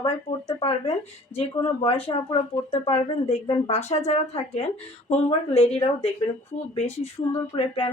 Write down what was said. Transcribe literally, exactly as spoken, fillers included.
সবাই পড়তে পারবেন, যে কোনো বয়সে আপুরা পড়তে পারবেন। দেখবেন বাসায় যারা থাকেন হোমওয়ার্ক লেডিরাও দেখবেন খুব বেশি সুন্দর করে প্যান।